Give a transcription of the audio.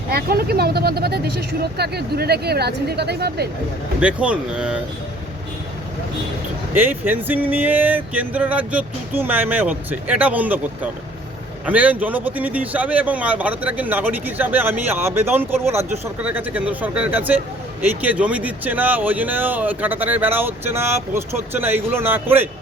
এখনো কি মমতা বন্দ্যোপাধ্যায় দেশের সুরক্ষাকে দূরে রেখে রাজনীতির কথাই ভাববেন? দেখুন, এই ফেন্সিং নিয়ে কেন্দ্র রাজ্য তুতু ম্যায় ম্যায় হচ্ছে, এটা বন্ধ করতে হবে। আমি একজন জনপ্রতিনিধি হিসাবে এবং ভারতের একজন নাগরিক হিসাবে আমি আবেদন করব রাজ্য সরকারের কাছে, কেন্দ্র সরকারের কাছে, এই কে জমি দিচ্ছে না, ওই জন্য কাঁটাতারের বেড়া হচ্ছে না, পোস্ট হচ্ছে না, এইগুলো না করে।